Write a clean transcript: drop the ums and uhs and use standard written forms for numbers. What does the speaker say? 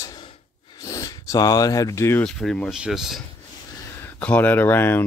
So all I had to do is pretty much just call that around.